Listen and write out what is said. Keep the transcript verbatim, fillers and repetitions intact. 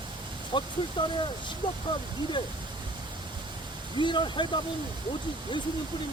저출산의 심각한 미래, 유일한 해답은 오직 예수님뿐입니다.